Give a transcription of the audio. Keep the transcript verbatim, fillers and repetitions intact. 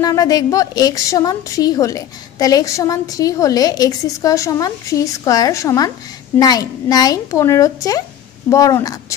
আমরা দেখব এক্স সমান থ্রি হলে, তাহলে এক্স সমান থ্রি হলে এক্স স্কোয়ার সমান থ্রি স্কোয়ার সমান নাইন, নাইন পনেরোর চেয়ে বড় না।